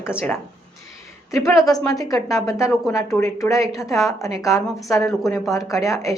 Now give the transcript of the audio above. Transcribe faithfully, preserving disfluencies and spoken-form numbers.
ખસેડા. Triple અકસ્માતની ઘટના બનતા લોકોના ટોળે ટોળા એકઠા થયા અને કારમાં ફસાયેલા લોકોને બહાર કાઢ્યા.